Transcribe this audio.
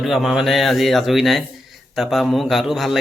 আমাৰ মানে আজি আজৰি নাই, তাৰপৰা মোৰ গাটো ভাল।